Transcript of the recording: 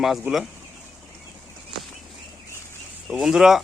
মাছগুলা। তো বন্ধুরা,